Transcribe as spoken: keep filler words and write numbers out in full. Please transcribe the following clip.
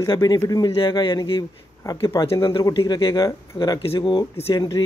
का बेनिफिट भी मिल जाएगा, यानी कि आपके पाचन तंत्र को ठीक रखेगा। अगर आप किसी को डिसेंट्री।